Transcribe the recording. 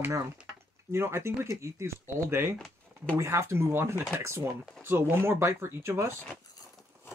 Man, you know, I think we can eat these all day, but we have to move on to the next one. So one more bite for each of us.